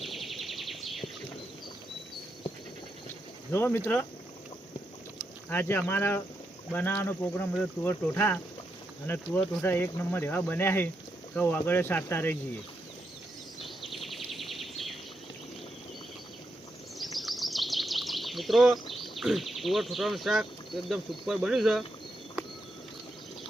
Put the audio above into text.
જો મિત્ર, આજે અમારા બનાવવાનો પ્રોગ્રામ હતો તુવર ટોઠા, અને તુવર ટોઠા એક નંબર એવા બન્યા છે કે વાગડે સાટતા રહી જઈએ. મિત્રો, તુવર ટોઠાનું શાક એકદમ સુપર બન્યું છે.